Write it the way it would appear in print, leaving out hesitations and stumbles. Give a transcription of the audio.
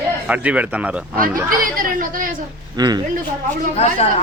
అర్జీ పెడుతున్నారు. అవునులే. రెండు వస్తున్నాయి సార్. రెండు సార్. అప్పుడు.